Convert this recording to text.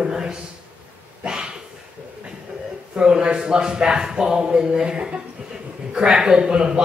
A nice bath. Throw a nice Lush bath bomb in there. Crack open a